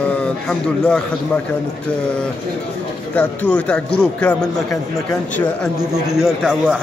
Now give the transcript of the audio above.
الحمد لله، خدمة كانت تاع groupe كامل، ما كانتش individuelle تاع واحد.